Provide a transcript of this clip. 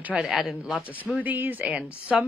Try to add in lots of smoothies and some